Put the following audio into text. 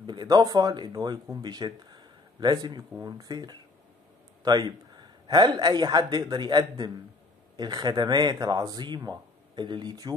بالإضافة لأن هو يكون بيشد، لازم يكون fair. طيب، هل اي حد يقدر يقدم الخدمات العظيمة اللي اليوتيوب؟